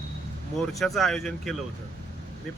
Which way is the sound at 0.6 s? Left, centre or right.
Centre.